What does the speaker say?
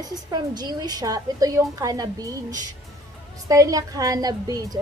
This is from Jiwi Shop. Ito yung Canna Beige. Style na Canna Beige.